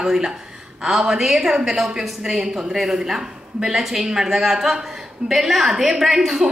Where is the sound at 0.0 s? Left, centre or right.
Centre.